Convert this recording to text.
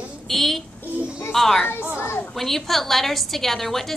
E, R. When you put letters together, what does